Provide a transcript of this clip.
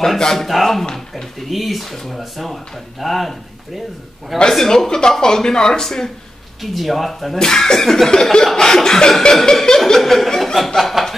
Pode citar uma característica com relação à qualidade da empresa? Mas de novo, que eu tava falando bem na hora que você... Que idiota, né?